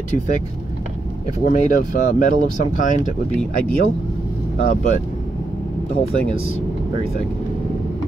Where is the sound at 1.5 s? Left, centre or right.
Left.